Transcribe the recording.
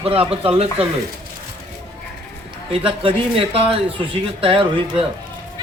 पण आपण चाललोच चाललोय. इथला कधी नेता सुशिक्षित तयार होईल.